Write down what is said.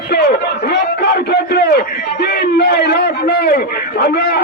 রক্ষার ক্ষেত্রে দিন নাই রাত নাই আমরা।